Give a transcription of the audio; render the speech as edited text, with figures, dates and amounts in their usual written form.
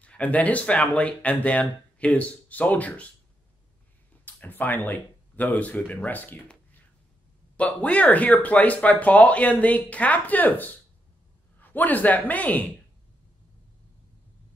And then his family, and then his soldiers. And finally, those who had been rescued. But we are here placed by Paul in the captives. What does that mean?